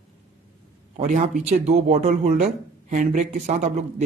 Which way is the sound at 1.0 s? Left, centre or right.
Right.